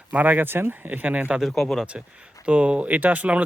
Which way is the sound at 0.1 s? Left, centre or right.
Right.